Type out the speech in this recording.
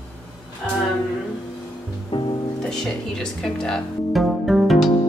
The shit he just cooked up.